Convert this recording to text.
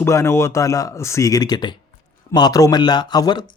സുബ്ഹാനഹു വ തആല സ്വീകരിക്കട്ടെ. മാത്രവുമല്ല, അവർ